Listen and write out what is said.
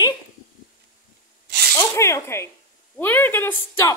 Okay. We're gonna stop.